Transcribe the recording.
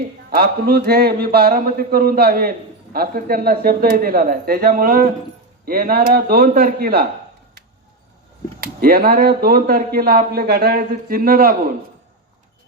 अकलूज हे मी बारामती करून दावेन असं त्यांना शब्दही दिलेला आहे. त्याच्यामुळं येणाऱ्या 2 तारखेला आपले घड्याळाचं चिन्ह दाबून.